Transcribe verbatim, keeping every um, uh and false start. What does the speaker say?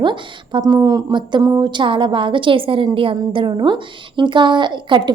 పాపము మొత్తము చాలా బాగా చేశారండి అందరూను. ఇంకా కట్టు.